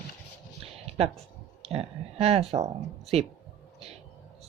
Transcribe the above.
หลัก5 2 10